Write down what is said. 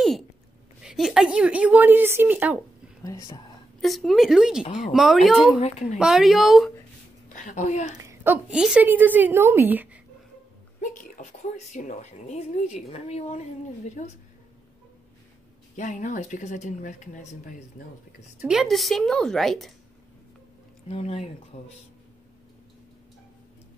You wanted to see me out. What is that? This is Luigi. Oh, Mario. I didn't recognize Mario. Him. Oh yeah. Oh, he said he doesn't know me. Mickey, of course you know him. He's Luigi. Remember you wanted him in his videos? Yeah, I know. It's because I didn't recognize him by his nose because it's We have the same nose, right? No, not even close.